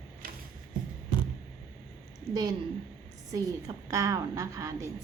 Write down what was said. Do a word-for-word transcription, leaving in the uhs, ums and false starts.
เด่น สี่ กับ เก้า นะคะ เด่น